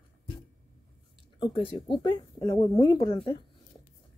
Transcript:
O que se ocupe. El agua es muy importante.